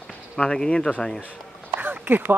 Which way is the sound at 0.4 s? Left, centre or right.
Centre.